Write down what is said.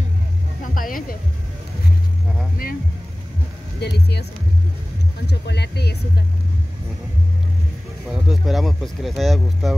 Son calientes. Ajá. Miren, delicioso. Con chocolate y azúcar. Bueno, nosotros esperamos pues que les haya gustado.